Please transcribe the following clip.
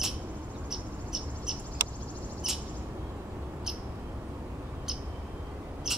(no speech)